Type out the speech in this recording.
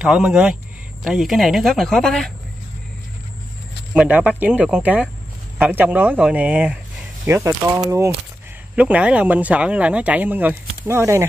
Thôi mọi người, tại vì cái này nó rất là khó bắt á. Mình đã bắt dính được con cá ở trong đó rồi nè, rất là to luôn. Lúc nãy là mình sợ là nó chạy mọi người, nó ở đây nè.